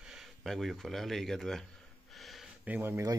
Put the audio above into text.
Meg vagyok vele elégedve. Még majd még.